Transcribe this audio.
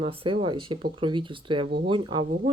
Сила, і ще покровительствує вогонь, а вогонь.